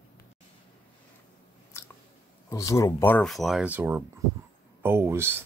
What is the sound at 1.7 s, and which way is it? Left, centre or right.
Biting, centre.